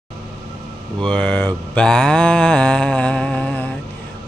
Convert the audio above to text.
We're back.